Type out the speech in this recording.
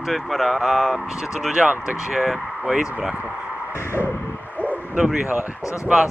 To vypadá a ještě to dodělám, takže wait, brácho. Dobrý, hele, jsem zpátky.